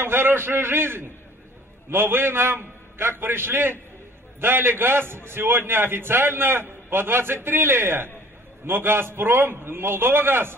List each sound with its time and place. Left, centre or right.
0.0 s a man's voice: right